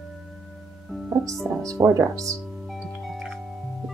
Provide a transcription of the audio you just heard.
Oops, that was 4 drops.